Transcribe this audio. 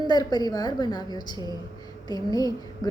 પરિવાર બનાવ્યો છે. તેમને.